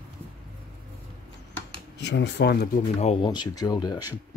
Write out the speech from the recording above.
Just trying to find the blooming hole once you've drilled it. I should